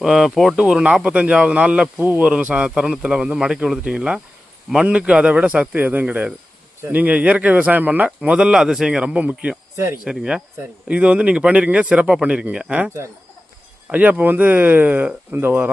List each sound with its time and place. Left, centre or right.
0.0 s speech: centre
0.5 s a man's voice: centre
9.7 s speech: right
10.0 s a man's voice: centre
13.9 s speech: right